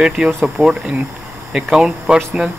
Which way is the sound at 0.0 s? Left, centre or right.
Centre.